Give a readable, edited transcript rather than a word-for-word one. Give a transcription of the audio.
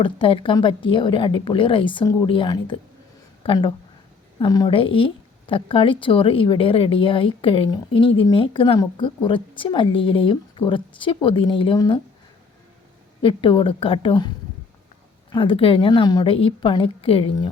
കൊടുത്തേക്കാൻ പറ്റിയ ഒരു അടിപൊളി റൈസും കൂടിയാണിത്. കണ്ടോ, നമ്മുടെ ഈ തക്കാളി ചോറ് ഇവിടെ റെഡിയായി കഴിഞ്ഞു. ഇനി ഇതിമേക്ക് നമുക്ക് കുറച്ച് മല്ലിയിലയും കുറച്ച് പുതിനയിലയും ഒന്ന് ഇട്ട് കൊടുക്കാം കേട്ടോ. അത് കഴിഞ്ഞാൽ നമ്മുടെ ഈ പണി കഴിഞ്ഞു.